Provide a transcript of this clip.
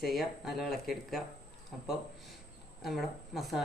ചെയ്യുക, നല്ല ഇളക്കിയെടുക്കുക. അപ്പോൾ നമ്മുടെ മസാല.